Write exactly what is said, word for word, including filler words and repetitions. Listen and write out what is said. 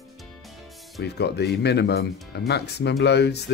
We've got the minimum and maximum loads.